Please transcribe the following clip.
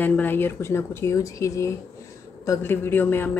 बनाइए और कुछ ना कुछ यूज कीजिए। तो अगली वीडियो में।